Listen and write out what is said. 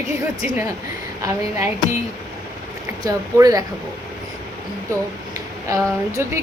বিক্রি করছি না, আমি নাইটি পরে দেখাবো। তো যদি।